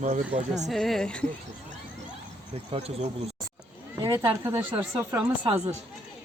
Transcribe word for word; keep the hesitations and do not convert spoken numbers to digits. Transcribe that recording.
Semaver bacası. Tek parça zor bulursun. Evet arkadaşlar, soframız hazır.